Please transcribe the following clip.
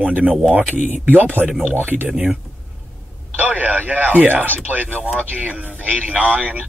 Going to Milwaukee. You all played at Milwaukee, didn't you? Oh, yeah. Yeah. Autopsy played Milwaukee in '89.